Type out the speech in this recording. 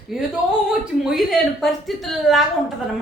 ఏదో వచ్చి మొయ్యలేని పరిస్థితుల్లాగా ఉంటుంది.